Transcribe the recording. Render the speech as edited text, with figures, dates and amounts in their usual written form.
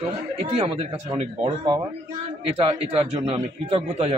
এটি আমাদের কাছে অনেক বড় পাওয়া। এটার জন্য আমি কৃতজ্ঞতা।